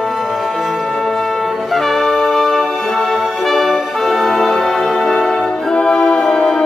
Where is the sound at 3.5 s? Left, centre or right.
Centre.